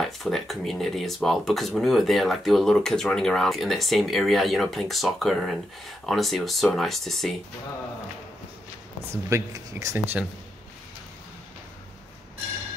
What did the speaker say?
For that community as well, because when we were there, like, there were little kids running around in that same area, you know, playing soccer, and honestly it was so nice to see. Wow. It's a big extension.